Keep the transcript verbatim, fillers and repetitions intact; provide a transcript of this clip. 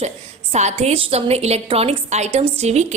સાથે જ તમને ઇલેક્ટ્રોનિક્સ આઇટમ્સ જેવી કે.